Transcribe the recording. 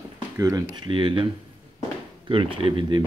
Görüntüleyelim. Görüntüleyebildiğimiz.